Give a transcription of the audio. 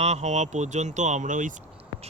হওয়া পর্যন্ত আমরা ওই।